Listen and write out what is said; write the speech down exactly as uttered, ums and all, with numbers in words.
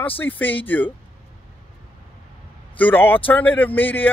Constantly feed you through the alternative media.